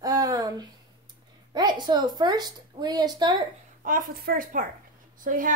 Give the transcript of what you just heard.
Right, so first we're going to start off with the first part. So you